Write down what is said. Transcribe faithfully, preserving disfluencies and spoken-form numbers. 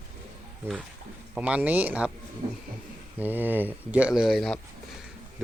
นี่ประมาณนี้นะครับ นี่เยอะเลยนะครับ